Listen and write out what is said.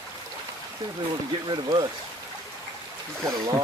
Definitely want to get rid of us. He's got a long.